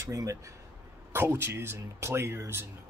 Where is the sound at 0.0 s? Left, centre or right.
Right.